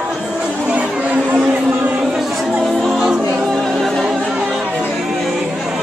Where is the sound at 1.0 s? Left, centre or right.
Right.